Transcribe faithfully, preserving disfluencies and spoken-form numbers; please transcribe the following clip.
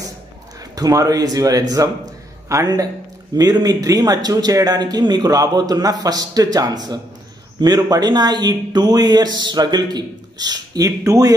Tomorrow is your exam and మీరు మీ dream achieve చేయడానికి మీకు రాబోతున్న ఫస్ట్ ఛాన్స్. మీరు పడిన ఈ టూ ఇయర్స్ స్ట్రగుల్కి, ఈ టూ.